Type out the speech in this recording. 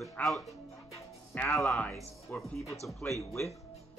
Without allies or people to play with,